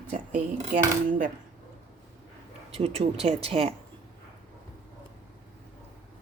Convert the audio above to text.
จะไอแกนมันแบบ ฉุๆแฉะแฉะ